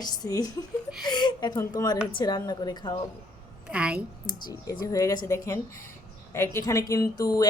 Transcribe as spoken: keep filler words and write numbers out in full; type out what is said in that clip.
আসছি, এখন তোমার হচ্ছে রান্না করে খাওয়াবো। তাই? জি, এই যে হয়ে গেছে দেখেন। এখানে কিন্তু।